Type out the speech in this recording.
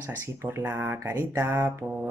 Así por la carita, por